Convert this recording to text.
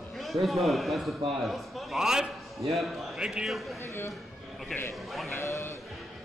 First mode, best of 5. 5? Yep. Thank you. Okay, one back.